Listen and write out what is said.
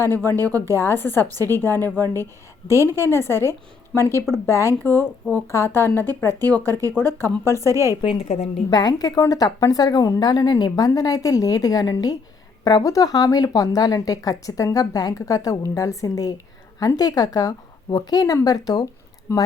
కానివ్వండి, ఒక gas subsidy కానివ్వండి, దేనికైనా సరే మనకి ఇప్పుడు బ్యాంకు ఖాతా అన్నది ప్రతి ఒక్కరికి కూడా కంపల్సరీ అయిపోయింది కదండి. బ్యాంక్ అకౌంట్ తప్పనిసరిగా ఉండాలనే నిబంధన అయితే లేదు కానండి, ప్రభుత్వ హామీలు పొందాలంటే ఖచ్చితంగా బ్యాంకు ఖాతా ఉండాల్సిందే. అంతేకాక ఒకే నంబర్తో.